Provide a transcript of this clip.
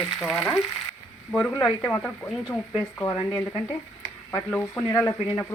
వేసుకోవాలా. బొరుగులు అయితే మాత్రం కొంచెం ఉప్పు వేసుకోవాలండి, ఎందుకంటే వాటిలో ఉప్పు నీళ్ళలో పిండినప్పుడు.